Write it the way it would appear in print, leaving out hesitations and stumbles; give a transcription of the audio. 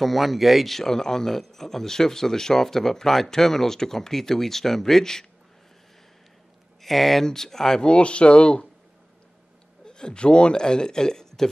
From one gauge on the surface of the shaft, I've applied terminals to complete the Wheatstone bridge. And I've also drawn a